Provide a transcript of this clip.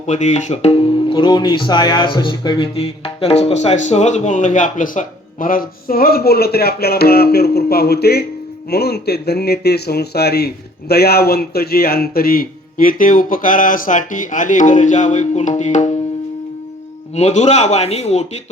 उपदेश करोनी सायास शिकविती. त्यांचं कसं आहे, सहज बोलणं हे आपलं महाराज सहज बोललं तरी आपल्याला आपल्यावर कृपा होते. म्हणून ते धन्य ते संसारी, दयावंत जे अंतरी, येते उपकारासाठी आले गरजा वैकुंठी, मधुरा वाणी ओटी.